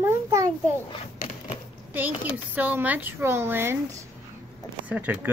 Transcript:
Thank you so much, Roland. Such a good.